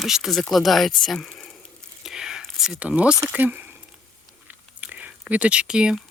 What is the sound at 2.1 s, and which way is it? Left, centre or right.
Whispering, centre.